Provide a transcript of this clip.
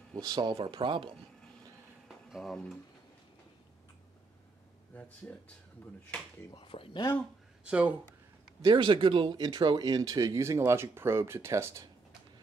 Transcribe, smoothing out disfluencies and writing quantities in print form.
Will solve our problem. That's it. I'm going to shut the game off right now. So there's a good little intro into using a logic probe to test.